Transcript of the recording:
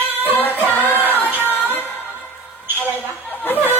อะไรนะ